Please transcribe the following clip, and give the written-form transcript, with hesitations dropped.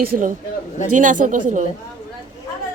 ছিল জিনাসের করছিল।